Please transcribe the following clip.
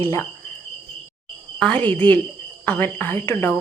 ഇല്ല, ആ രീതിയിൽ അവൻ ആയിട്ടുണ്ടാവും.